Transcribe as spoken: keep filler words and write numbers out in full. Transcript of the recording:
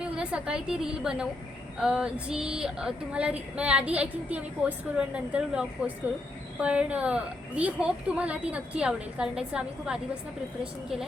उद्या सकाळी ती रील बनवू अ, जी अ, तुम्हाला री म्हणजे आधी I think ती आम्ही पोस्ट करू आणि नंतर व्लॉग पोस्ट करू, पण we hope तुम्हाला ती नक्की आवडेल, कारण त्याचं आम्ही खूप आधीपासून प्रिपरेशन केलं आहे.